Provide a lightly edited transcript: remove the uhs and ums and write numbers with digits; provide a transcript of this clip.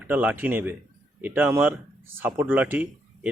একটা লাঠি নেবে। এটা আমার সাপোর্ট লাঠি।